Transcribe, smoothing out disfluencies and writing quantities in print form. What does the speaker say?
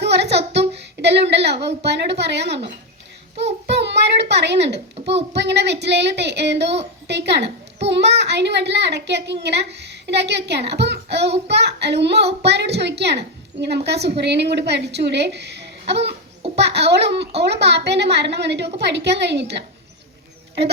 കുറേ സ്വത്തും ഇതെല്ലാം ഉണ്ടല്ലോ, അപ്പോൾ ഉപ്പാനോട് പറയാന്ന് പറഞ്ഞു. അപ്പോൾ ഉപ്പ ഉമ്മാനോട് പറയുന്നുണ്ട്. അപ്പോൾ ഉപ്പ ഇങ്ങനെ വെറ്റിലയിൽ എന്തോ തേക്കാണ്. അപ്പോൾ ഉമ്മ അതിന് വേണ്ടിയുള്ള അടക്കയൊക്കെ ഇങ്ങനെ ഇതാക്കി വെക്കുകയാണ്. അപ്പം ഉപ്പ അല്ല ഉമ്മ ഉപ്പാനോട് ചോദിക്കുകയാണ്, ഇങ്ങനെ നമുക്ക് ആ സുഹറേനെയും കൂടി പഠിച്ചൂടെ? അപ്പം ഉപ്പ ഓള് ബാപ്പേന്റെ മരണം വന്നിട്ട് ഓൾക്ക് പഠിക്കാൻ കഴിഞ്ഞിട്ടില്ല.